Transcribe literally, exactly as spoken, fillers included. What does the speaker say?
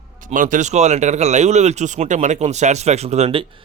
మనం తెలుసుకోవాలంటే కనుక లైవ్లో వెళ్ళి చూసుకుంటే మనకి కొంత సాటిస్ఫాక్షన్ ఉంటుందండి.